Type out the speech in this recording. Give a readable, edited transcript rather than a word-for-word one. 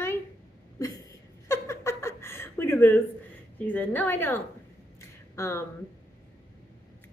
Look at this. She said, no, I don't.